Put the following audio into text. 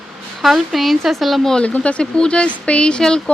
Hello friends, আসসালামু আলাইকুম। তো আজকে পূজা স্পেশাল।